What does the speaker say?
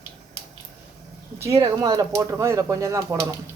ஜீரகமும் அதில் போட்டிருக்கோம், இதில் கொஞ்சம் தான் போடணும்.